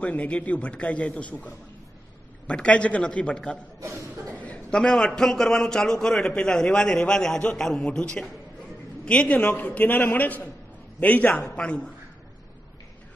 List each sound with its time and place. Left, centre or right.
0.0 s a man's voice: centre